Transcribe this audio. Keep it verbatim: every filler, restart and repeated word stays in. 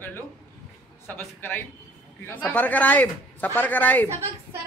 कर लो सब्सक्राइब, ठीक है? सफर कराइब, सफर कराइब।